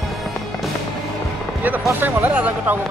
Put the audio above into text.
यो त first time होला राजाको टाउकोमा।